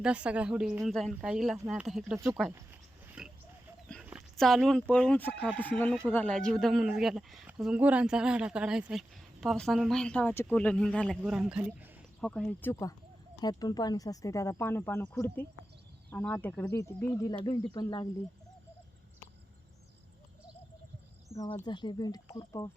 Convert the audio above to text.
दस सगळ्या हुडी येऊन जाईन, काय इलाज नाही. आता इकडं चुकाय चालून पळून सकाळपासून नको झालाय, जीव दमूनच गेला. अजून गुरांचा राडा काढायचा आहे. पावसाने महिनावाचे कोलन झालाय गुरांखाली. हो का, हे चुका, ह्यात पण पाणी साचते. ते आता पानं पानं खुडते आणि आत्याकडे देते. भेंडीला भेंडी पण लागली. गावात झाले भेंडीत खूप पाऊस.